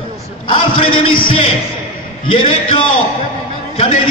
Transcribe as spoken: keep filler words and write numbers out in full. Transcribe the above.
Alfred de Musset je rekao kada je